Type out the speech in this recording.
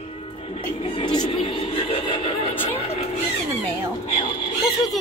Did you bring me a chair? It's in the mail. That's what they